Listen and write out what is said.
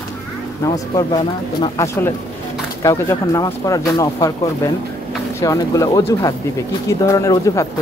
নামাজ পড়বা না তো না, আসলে কাউকে যখন নামাজ পড়ার জন্য অফার করবেন সে অনেকগুলো অজুহাত দিবে। কি কি ধরনের অজুহাত?